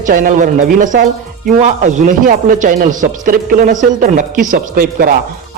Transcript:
चॅनलवर नवीन असाल किंवा अजूनही आपलं चॅनल सबस्क्राईब केलं नसेल तर नक्की सबस्क्राईब करा.